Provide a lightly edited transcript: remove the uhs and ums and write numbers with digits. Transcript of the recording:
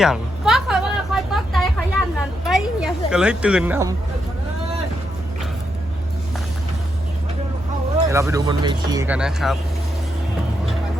อย่าง ว่าคอยว่าคอยตกใจขยันนั่นไปเหีย ก็เลยตื่นนำเดี๋ยวเราไปดูบนเวทีกันนะครับ